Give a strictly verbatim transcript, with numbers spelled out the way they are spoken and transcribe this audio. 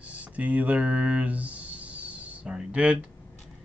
Steelers, already did.